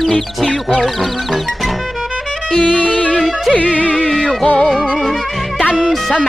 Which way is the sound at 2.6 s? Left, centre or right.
Left.